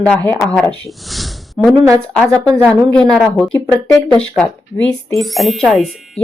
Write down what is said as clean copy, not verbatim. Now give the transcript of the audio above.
आहे आहाराशी. म्हणूनच आज आपण जाणून घेणार आहोत की प्रत्येक दशकात 20, 30 आणि 40.